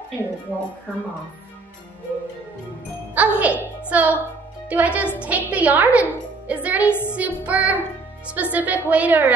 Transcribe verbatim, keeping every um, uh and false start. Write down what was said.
And it won't come off. Okay, so do I just take the yarn, and is there any super specific way to